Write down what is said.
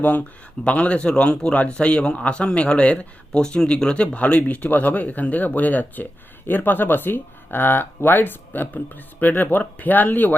এবং বাংলাদেশের রংপুর, রাজশাহী এবং আসাম, মেঘালয়ের পশ্চিম দিকগুলোতে ভালোই বৃষ্টিপাত হবে এখান থেকে বোঝা যাচ্ছে। এর পাশাপাশি ওয়াইড স্প্রেডের পর ফেয়ারলি।